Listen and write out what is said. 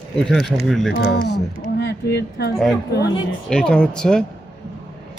ওইখানে সবগুলি লেখা আছে। ও হ্যাঁ, 12,200। এইটা হচ্ছে।